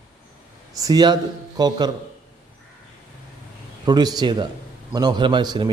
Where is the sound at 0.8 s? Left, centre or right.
Centre.